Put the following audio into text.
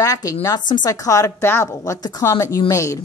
Backing, not some psychotic babble like the comment you made.